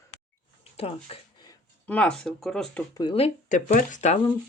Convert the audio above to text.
Так, маселко розтопили, тепер ставимо.